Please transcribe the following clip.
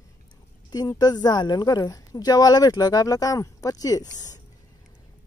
3 तर झालं ना खरं. जेवायला भेटलं का आपलं काम 25.